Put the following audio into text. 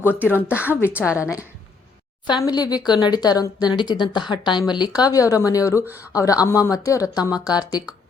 ಗೊತ್ತಿರುವಂತಹ ವಿಚಾರನೇ. Family weak ನಡೀತಿದ್ದಂತಹ ಟೈಮಲ್ಲಿ ಕಾವ್ಯ ಅವರ ಮನೆಯವರು, ಅವರ ಅಮ್ಮ ಮತ್ತು ಅವರ ತಮ್ಮ ಕಾರ್ತಿಕ್.